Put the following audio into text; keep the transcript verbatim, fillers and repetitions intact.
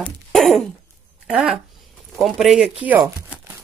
Ah, comprei aqui, ó.